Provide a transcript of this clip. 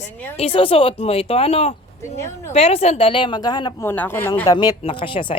Isusuot mo ito, ano? Pero sandali, maghahanap muna ako ng damit na kasya sa